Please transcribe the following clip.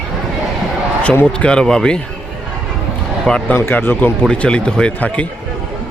চমৎকারভাবে পাঠদান কার্যক্রম পরিচালিত হয়ে থাকে।